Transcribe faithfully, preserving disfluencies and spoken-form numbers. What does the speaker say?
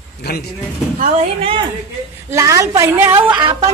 घंटी। हाँ वही ना, लाल पहने हो आपन।